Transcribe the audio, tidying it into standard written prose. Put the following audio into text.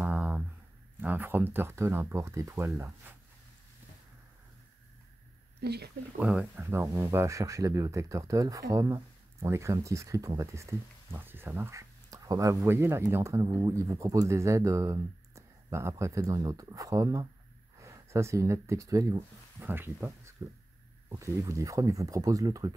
Un from turtle import étoile là. Ouais. Ben, on va chercher la bibliothèque turtle. From, on écrit un petit script, on va tester, voir si ça marche. From, ah, vous voyez là, il est en train de vous, il vous propose des aides. Ben, après, faites-en une autre. From, ça c'est une aide textuelle. Enfin, je lis pas parce que. Ok, il vous dit from, il vous propose le truc.